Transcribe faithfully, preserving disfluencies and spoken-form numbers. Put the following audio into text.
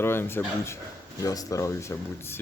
Стараємося бути, я стараюся бути.